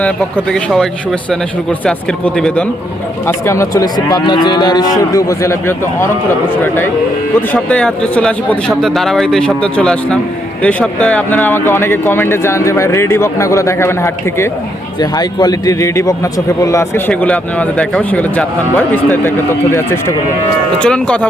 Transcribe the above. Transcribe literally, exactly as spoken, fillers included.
পক্ষ থেকে সবাইকে শুভেচ্ছা জানিয়ে শুরু করছি আজকের প্রতিবেদন। আজকে আমরা চলে এসেছি পাবনা জেলার ঈশ্বরদী উপজেলা বৃহত্তর অরণখোলা পশুহাটায়। প্রতি সপ্তাহে হাটে চলে আসি, প্রতি সপ্তাহে ধারাবাহিক এই সপ্তাহে চলে আসলাম। তো এই সপ্তাহে আপনারা আমাকে অনেকে কমেন্টে জানান যে ভাই রেডি বকনাগুলো দেখাবেন হাট থেকে, যে হাই কোয়ালিটির রেডি বকনা চোখে পড়লো আজকে, সেগুলো আপনার মাঝে দেখাবো, সেগুলো জাতমান বয় বিস্তারিত একটা তথ্য দেওয়ার চেষ্টা করবো। তো চলুন কথা।